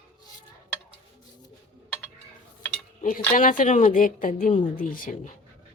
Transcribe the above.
একটু চানাচুরের মধ্যে একটা দিমু দিয়েছি আমি।